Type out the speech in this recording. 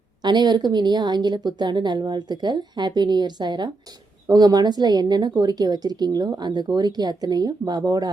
அனைவருக்கும் இனிய ஆங்கில புத்தாண்டு நல்வாழ்த்துக்கள். Happy new year Sairam. உங்கள் மனசில் என்னென்ன கோரிக்கை வச்சுருக்கீங்களோ அந்த கோரிக்கை அத்தனையும் பாபாவோட.